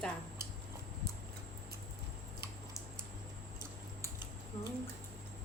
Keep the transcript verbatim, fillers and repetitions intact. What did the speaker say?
จ้ะ อืม